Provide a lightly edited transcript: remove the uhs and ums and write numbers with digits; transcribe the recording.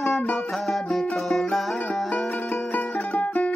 nokhani tola.